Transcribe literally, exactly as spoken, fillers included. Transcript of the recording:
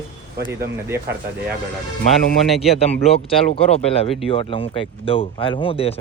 પછી તમને દેખાડતા જાય આગળ આગળ. માનું મને કે તમે બ્લોગ ચાલુ કરો પેલા વિડીયો, એટલે હું કંઈક દઉં. હાલ હું દેશ.